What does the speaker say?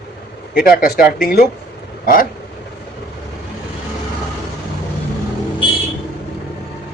এটা একটা starting loop আর।